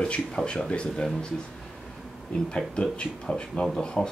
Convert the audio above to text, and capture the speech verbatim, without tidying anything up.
Cheek pouch, uh, that's the diagnosis. Impacted cheek pouch. Now the horse.